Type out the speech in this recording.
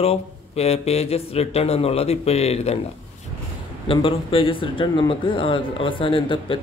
Of pages written എന്നുള്ളത് ഇപ്പോഴേ എഴുതണ്ട. Number of pages written നമുക്ക് അവസാനം എന്താ?